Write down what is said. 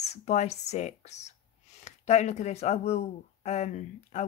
By 6. Don't look at this. I will